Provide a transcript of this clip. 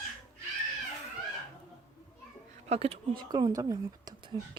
밖에 조금 시끄러운 점 양해 부탁드릴게요.